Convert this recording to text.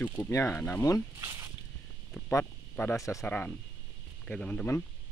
Cukupnya, namun tepat pada sasaran. Oke teman-teman.